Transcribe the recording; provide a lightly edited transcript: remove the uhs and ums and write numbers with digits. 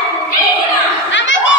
আমাকে।